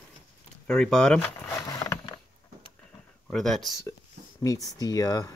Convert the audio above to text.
Very bottom, where that meets the